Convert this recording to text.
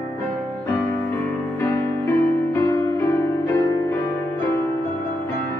(no speech)